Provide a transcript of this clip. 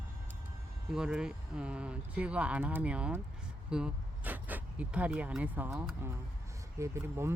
이거를 제거 안 하면 그 이파리 안에서 얘들이 몸.